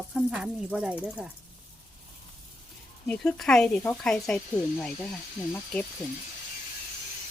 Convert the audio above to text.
คำถามนี้บ่ได้เด้อค่ะ นี่คือไข่ที่เขาไข่ใส่ผืนไว้เด้อค่ะนี่มาเก็บขึ้น